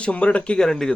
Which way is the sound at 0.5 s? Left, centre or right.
Centre.